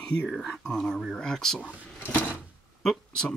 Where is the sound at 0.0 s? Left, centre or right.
Left.